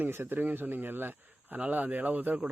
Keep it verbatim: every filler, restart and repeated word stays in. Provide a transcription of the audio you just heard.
நீங்கள் செத்துருவீங்கன்னு சொன்னீங்கல்ல, அதனால் அந்த இலை உதிர.